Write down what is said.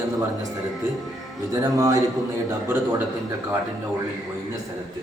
എന്ന് പറഞ്ഞ സ്ഥലത്ത് വിജനമായിരിക്കുന്ന ഈ ഡബ്ബർ തോട്ടത്തിന്റെ കാട്ടിന്റെ ഉള്ളിൽ ഒഴിഞ്ഞ സ്ഥലത്ത്.